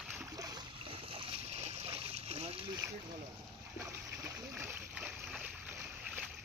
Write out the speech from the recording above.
মাছগুলো স্পিড ভালো আছে।